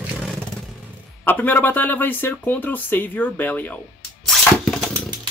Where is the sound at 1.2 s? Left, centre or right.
Left.